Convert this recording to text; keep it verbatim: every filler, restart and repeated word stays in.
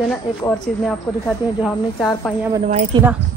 ना एक और चीज़ मैं आपको दिखाती हूँ, जो हमने चार पाइयाँ बनवाई थी ना।